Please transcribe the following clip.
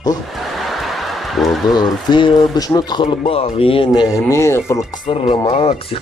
وظهر فيها باش ندخل بعضي أنا هنا في القصر معاك سي.